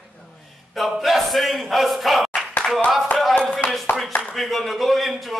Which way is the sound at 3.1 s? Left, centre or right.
Left.